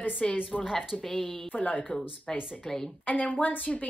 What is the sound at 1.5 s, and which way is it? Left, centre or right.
Speech, left.